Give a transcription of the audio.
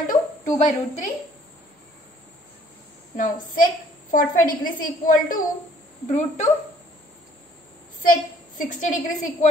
To 2 by root 3. Now sec 45 degrees equal to root 2, sec 60 degrees equal